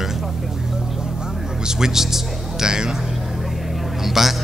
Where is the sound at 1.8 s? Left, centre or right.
Centre.